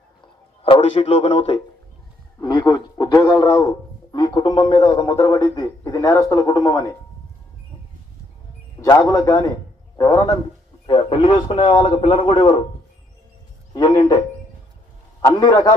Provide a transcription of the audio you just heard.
Rowdy షీట్లు open అవుతాయి, మీకు ఉద్యోగాలు రావు, మీ కుటుంబం మీద ఒక ముద్ర పడిద్ది, ఇది నేరస్తుల కుటుంబం అని. జాబులకు కానీ ఎవరన్నా పెళ్లి చేసుకునే వాళ్ళకి పిల్లలు కూడా ఎవరు. ఇవన్నీ అంటే అన్ని రకాల.